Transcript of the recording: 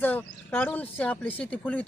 काढून आपली शेती फुलवित.